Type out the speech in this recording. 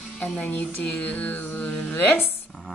And then you do this.